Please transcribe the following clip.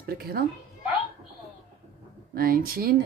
برك هنا 19.